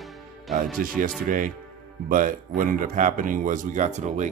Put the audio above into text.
just yesterday. But what ended up happening was we got to the lake.